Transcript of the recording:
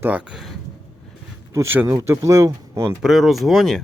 Так. Тут ще не утеплив. Вон, при розгоні.